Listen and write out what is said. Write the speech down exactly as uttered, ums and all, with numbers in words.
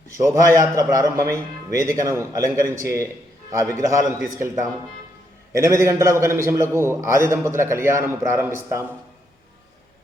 శోభాయాత్ర ప్రారంభమై వేదికను అలంకరించే ఆ విగ్రహాలను తీసుకెళ్తాము. ఎనిమిది గంటల ఒక నిమిషములకు ఆది దంపతుల కళ్యాణము ప్రారంభిస్తాము.